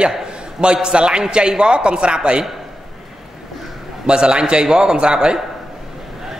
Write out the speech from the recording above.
បើស្រឡាញ់ចីវរកុំស្រាប់អី បើស្រឡាញ់ចីវរកុំស្រាប់អី។